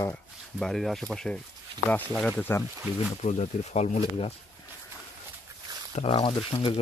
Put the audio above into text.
বাড়ির আশেপাশে গাছ লাগাতে চান, বিভিন্ন প্রজাতির ফলমূলের গাছ, তারা আমাদের সঙ্গে।